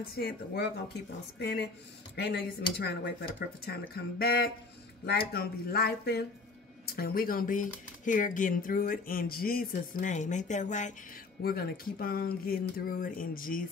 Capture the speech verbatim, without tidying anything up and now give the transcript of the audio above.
The world gonna keep on spinning. Ain't no use in me trying to wait for the perfect time to come back. Life gonna be lifing, and we gonna be here getting through it in Jesus' name. Ain't that right? We're gonna keep on getting through it in Jesus'